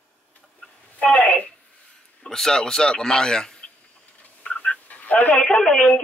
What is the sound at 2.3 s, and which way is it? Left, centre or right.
Music, centre.